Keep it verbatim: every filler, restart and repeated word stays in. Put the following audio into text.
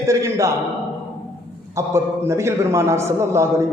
தருகின்றான். அப்ப நபிகள் பெருமானார் ஸல்லல்லாஹு அலைஹி.